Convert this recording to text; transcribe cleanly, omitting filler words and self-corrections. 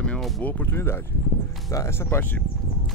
Também é uma boa oportunidade. Tá? Essa parte.